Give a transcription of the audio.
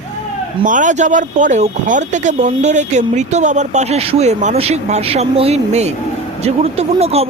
মারা যাবার পরেও ঘর থেকে বন্ধ রেখে মৃত বাবার পাশে শুয়ে মানসিক ভারসাম্যহীন মেয়ে। যে গুরুত্বপূর্ণ খবর।